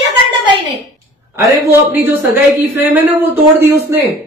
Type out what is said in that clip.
दिया कांता बाई ने? अरे वो अपनी जो सगाई की फ्रेम है ना, वो तोड़ दी उसने।